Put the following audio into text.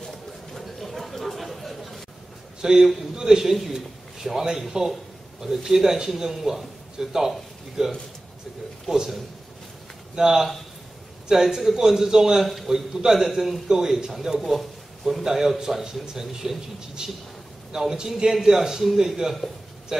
所以五都的选举选完了以后，我的阶段性任务啊，就到一个这个过程。那在这个过程之中呢，我不断的跟各位也强调过，国民党要转型成选举机器。那我们今天这样新的一个在。